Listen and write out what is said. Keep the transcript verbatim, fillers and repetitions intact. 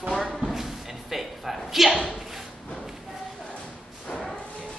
Four, and fake. Five. Kia! Okay.